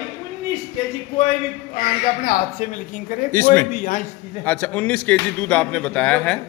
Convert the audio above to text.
19 KG कोई भी आन के अपने हाथ से मिल्किंग करे, कोई भी यहाँ इसकी। अच्छा, 19 केजी दूध आपने बताया है।